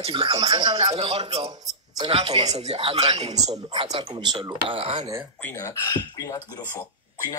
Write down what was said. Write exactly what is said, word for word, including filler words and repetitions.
ይብለካ። ሓንሳብ ንኣብ ከርዶ። ፅናሕ ቶማስ፣ ኣብዚ ሓፃር ክምልሰሉ ሓፃር ክምልሰሉ። ኣነ ኩናት ኩናት ግደፎ ኩናት።